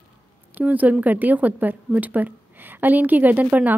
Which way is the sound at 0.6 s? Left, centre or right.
Right.